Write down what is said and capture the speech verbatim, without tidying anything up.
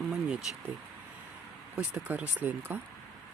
Монетчатий. Ось така рослинка.